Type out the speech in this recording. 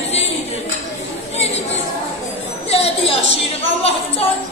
Eynidir. Eynidir. Dədi yaşayırıq, Allah can.